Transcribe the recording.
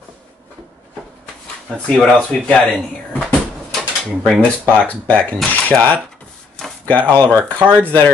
Let's see what else we've got in here. We can bring this box back in shot. Got all of our cards that